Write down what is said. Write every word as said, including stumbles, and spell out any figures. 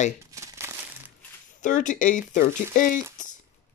thirty-eight thirty-eight.